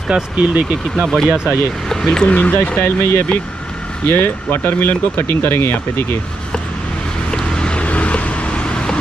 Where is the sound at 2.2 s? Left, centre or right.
Left.